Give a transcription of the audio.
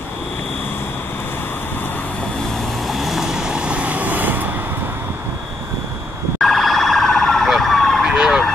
Yeah.